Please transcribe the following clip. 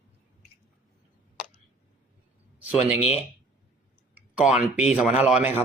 ส่วนอย่างนี้ ก่อนปี 2500ไหมครับ?